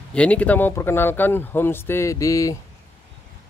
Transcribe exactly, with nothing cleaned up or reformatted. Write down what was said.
Ya, ini kita mau perkenalkan homestay di.